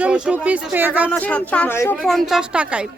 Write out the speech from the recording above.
Two piece পেয়ে যাচ্ছেন 550 টাকায়।